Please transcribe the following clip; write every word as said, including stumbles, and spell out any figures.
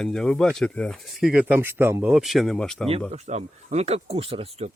Ви бачите, скільки там штамба? Взагалі нема штамба. Нет штамба. Он как куст растет.